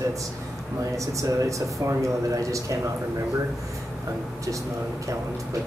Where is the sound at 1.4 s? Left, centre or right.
Right.